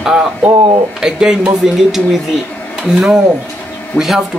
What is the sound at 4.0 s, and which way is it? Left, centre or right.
Speech, left.